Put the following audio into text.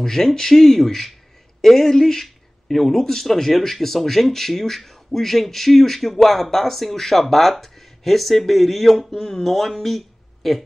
Gentios. Eles, eunucos estrangeiros que são gentios, os gentios que guardassem o Shabat receberiam um nome